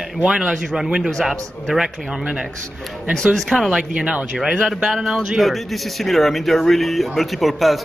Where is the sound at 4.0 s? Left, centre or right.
Centre.